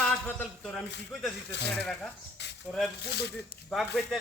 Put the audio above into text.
হাসপাতাল তোর আমি কি কইতাছি, ছেড়ে রাখা তোরা বাঘ।